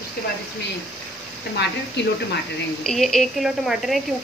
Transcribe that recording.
उसके बाद इसमें टमाटर, किलो टमाटर हैं ये 1 किलो टमाटर हैं, क्योंकि।